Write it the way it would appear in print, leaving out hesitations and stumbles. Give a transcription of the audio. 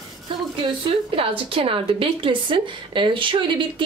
Tavuk göğsü birazcık kenarda beklesin. Şöyle bir